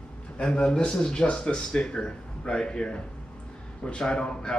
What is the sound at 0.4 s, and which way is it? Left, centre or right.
Speech, left.